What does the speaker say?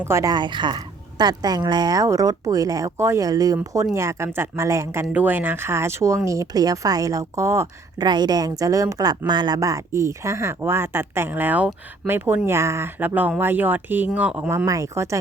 ก็ได้ค่ะ ตัดแต่งแล้วรดปุ๋ยแล้วก็อย่าลืมพ่นยากำจัดแมลงกันด้วยนะคะ ช่วงนี้เพลี้ยไฟแล้วก็ไรแดงจะเริ่มกลับมาระบาดอีก ถ้าหากว่าตัดแต่งแล้วไม่พ่นยา รับรองว่ายอดที่งอกออกมาใหม่ก็จะ